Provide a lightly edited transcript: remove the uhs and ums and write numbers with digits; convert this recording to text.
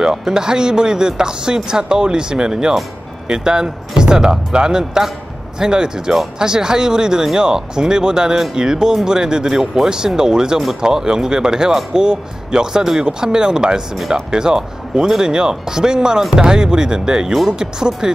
근데 하이브리드 딱 수입차 떠올리시면은요, 일단 비싸다 라는 딱 생각이 들죠. 사실 하이브리드는요, 국내보다는 일본 브랜드들이 훨씬 더 오래전부터 연구개발을 해왔고 역사도 길고 판매량도 많습니다. 그래서 오늘은요, 900만원대 하이브리드인데 요렇게 프로필이